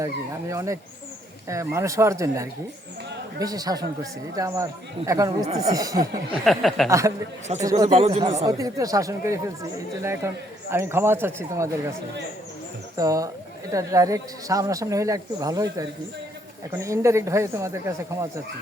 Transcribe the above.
আর কি। আমি অনেক মানুষ হওয়ার জন্য আর কি বেশি শাসন করছি, এটা আমার এখন বুঝতেছি। আমি অতিরিক্ত শাসন করে ফেলছি, এই জন্য এখন আমি ক্ষমা চাচ্ছি তোমাদের কাছে। তো এটা ডাইরেক্ট সামনাসামনি হইলে একটু ভালো হইতো আর কি, এখন ইনডাইরেক্ট হয়ে তোমাদের কাছে ক্ষমা চাচ্ছি।